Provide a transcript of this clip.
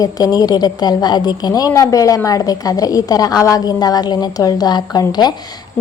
ನೀರಿರುತ್ತೆ ಅಲ್ವಾ, ಅದಕ್ಕೇ. ಇನ್ನು ಬೇಳೆ ಮಾಡಬೇಕಾದ್ರೆ ಈ ಥರ ಆವಾಗಿಂದ ಆವಾಗಲೇ ತೊಳೆದು ಹಾಕ್ಕೊಂಡ್ರೆ.